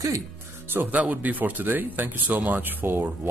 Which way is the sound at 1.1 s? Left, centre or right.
Right.